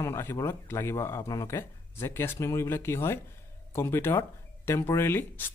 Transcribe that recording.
মনত ৰাখিব লাগিব আপোনালোকে যে কেছ মেমৰিবিলাক কি হয়, কম্পিউটাৰত টেম্পৰেলি।